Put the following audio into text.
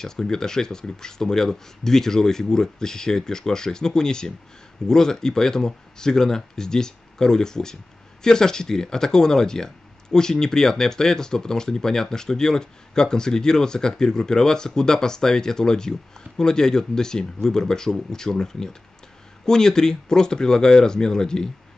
Сейчас конь бьет h6, поскольку по шестому ряду две тяжелые фигуры защищают пешку h6. Ну, конь e7. Угроза, и поэтому сыграна здесь король f8. Ферзь h4. Атакована ладья. Очень неприятное обстоятельство, потому что непонятно, что делать, как консолидироваться, как перегруппироваться, куда поставить эту ладью. Ну, ладья идет на d7, выбора большого у черных нет. Конь e3, просто предлагая размен ладей.